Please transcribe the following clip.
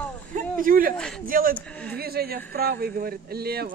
Юля делает движение вправо и говорит лево.